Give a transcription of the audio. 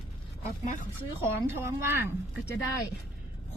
ออกมาซื้อของท้องว่างก็จะได้